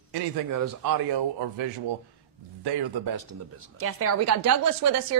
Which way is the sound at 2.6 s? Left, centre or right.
Right.